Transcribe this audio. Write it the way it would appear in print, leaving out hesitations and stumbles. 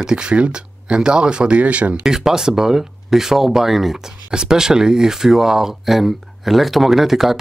Field and RF radiation, if possible, before buying it, especially if you are an electromagnetic.